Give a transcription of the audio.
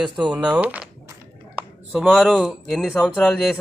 చేస్తూ ఉన్నాము. సుమారు ఎన్ని సంవత్సరాలు చేసిన.